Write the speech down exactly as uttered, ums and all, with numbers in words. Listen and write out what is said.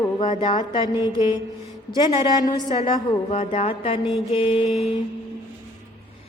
ದಾತನಿಗೆ, ಜನರನು ಸಲಹುವ ದಾತನಿಗೆ.